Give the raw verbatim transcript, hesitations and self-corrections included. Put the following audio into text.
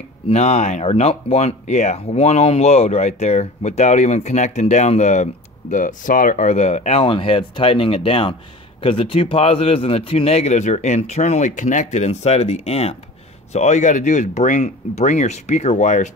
Nine or no one, yeah, one ohm load right there without even connecting down the the solder or the Allen heads, tightening it down, because the two positives and the two negatives are internally connected inside of the amp. So all you got to do is bring bring your speaker wires.